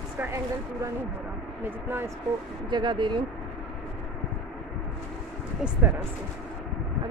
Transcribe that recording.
इसका एंगल पूरा नहीं हो रहा, मैं जितना इसको जगह दे रही हूँ इस तरह से।